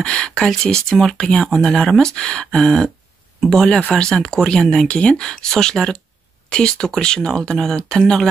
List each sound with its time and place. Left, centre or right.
0.0 s speech: left